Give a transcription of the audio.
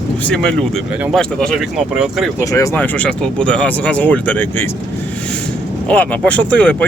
Всі ми люди, блядь. Вон, бачите, навіть вікно приоткрив, тому що я знаю, що зараз тут буде газгольдер якийсь. Ладно, пошутили,